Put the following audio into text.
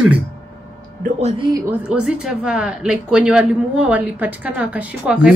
Killed him. Was it ever like wenye walimuua walipatikana wakashikwa?